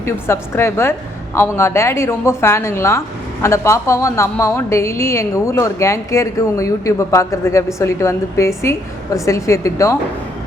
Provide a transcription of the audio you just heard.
YouTube subscriber, அவங்க daddy ரொம்ப ஃபேனுங்களாம். அந்த பாப்பாவும் அந்த அம்மாவும் டெய்லி எங்கள் ஊரில் ஒரு கேங்கே இருக்குது உங்கள் யூடியூப்பை பார்க்குறதுக்கு அப்படி சொல்லிட்டு வந்து பேசி ஒரு செல்ஃபி எடுத்துக்கிட்டோம்.